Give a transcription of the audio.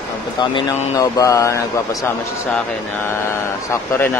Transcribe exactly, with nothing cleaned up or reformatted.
Punta kami ng Nova, nagpapasama siya sa akin. Uh, sakto rin.